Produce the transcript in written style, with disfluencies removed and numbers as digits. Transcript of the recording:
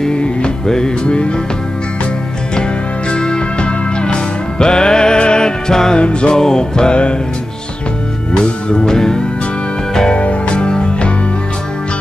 Baby. Bad times all pass with the wind.